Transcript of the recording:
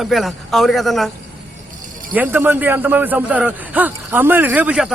చంపేలా? అవును కదన్నా. ఎంతమంది చంపుతారు? అమ్మాయిలు రేపు చేస్తారు.